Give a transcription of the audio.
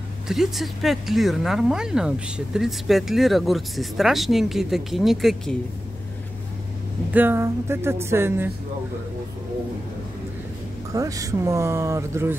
35 лир нормально вообще? 35 лир огурцы. Страшненькие такие, никакие. Да, вот это цены. Кошмар, друзья.